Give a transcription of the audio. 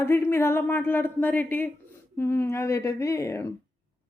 అదేంటి మీరు అలా మాట్లాడుతున్నారేంటి, అదేంటది.